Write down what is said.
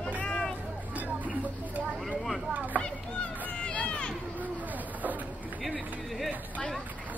1-1. Give it to you to hit.